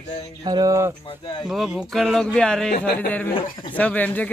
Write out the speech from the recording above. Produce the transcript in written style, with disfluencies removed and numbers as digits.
और वो भुक्कड़ लोग भी आ रहे हैं थोड़ी देर में, सब एमजे।